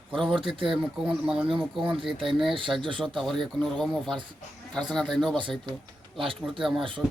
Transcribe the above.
পরবর্তীতে মাননীয় মুখ্যমন্ত্রী তাইনে সাহায্য সহায়তা করিয়ে কোনো রকমও পারছে না, তাইনেও বাঁচাইতো। লাস্ট মুহূর্তে আমার সব।